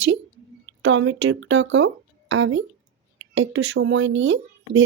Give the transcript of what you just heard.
টমেটোটাকেও আমি একটু সময় নিয়ে।